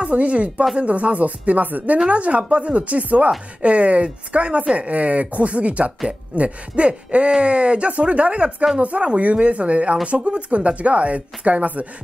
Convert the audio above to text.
素 21% の酸素を吸っています。で、78% 窒素は、使いません。濃すぎちゃって。ね。で、じゃあそれ誰が使うの？そらも有名ですよね。植物くんたちが、使います。